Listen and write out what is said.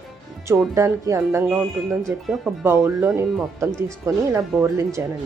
చూడ్డానికి అందంగా ఉంటుందని చెప్పి ఒక బౌల్లో నేను మొత్తం తీసుకొని ఇలా బోర్లించానండి.